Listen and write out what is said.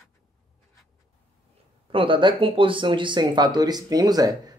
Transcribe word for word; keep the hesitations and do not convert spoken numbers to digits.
Pronto, a decomposição de cem em fatores primos é